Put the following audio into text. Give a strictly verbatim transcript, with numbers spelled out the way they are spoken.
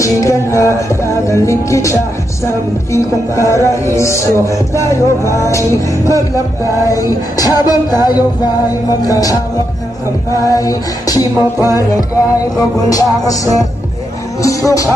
Ka na, dadalhin kita sa munti kong paraiso. Tayo ba'y maglakbay habang tayo ba'y magkahawak ng kamay? Di mapalagay pag wala ka sa gusto ka.